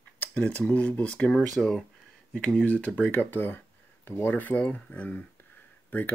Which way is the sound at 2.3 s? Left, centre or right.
Left.